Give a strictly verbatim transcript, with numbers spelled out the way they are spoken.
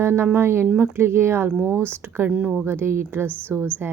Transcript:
ನಮ್ಮ ಹೆಣ್ಮಕ್ಳಿಗೆ ಆಲ್ಮೋಸ್ಟ್ ಕಣ್ಣು ಹೋಗೋದೇ ಈ ಡ್ರೆಸ್ಸು, ಸ್ಯಾರಿ.